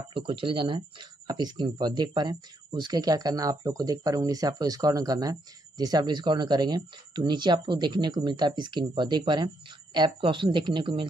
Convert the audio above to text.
आप लोग को चले जाना है। आप स्क्रीन पर देख पा रहे हैं। उसके क्या करना है, आप लोग को देख पा रहे हैं उंगली से आपको स्क्रॉल करना है। जैसे आप स्क्रॉल करेंगे तो नीचे आपको देखने को मिलता है, आप स्क्रीन पर देख पा रहे हैं ऐप का ऑप्शन देखने को मिलता।